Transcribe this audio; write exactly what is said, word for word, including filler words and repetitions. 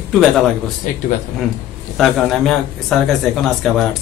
একটু ব্যথা লাগে বস। একটু ব্যথা। হুম, তার কারণে আমি স্যারের কাছে এখন আজকে আবার আসছি।